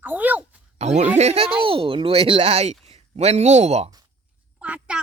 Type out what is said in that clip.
เอาเร็ว เอาแล้วรวยลายเหมือนงูบ่ อาจจะ